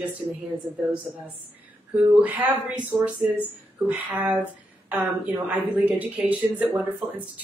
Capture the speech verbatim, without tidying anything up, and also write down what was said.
Just in the hands of those of us who have resources, who have, um, you know, Ivy League educations at wonderful institutions.